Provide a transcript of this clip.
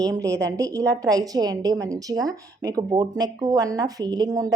ఏం లేదండి. ఇలా ట్రై చేయండి, మంచిగా మీకు బోట్ నెక్ అన్న ఫీలింగ్ ఉండదు.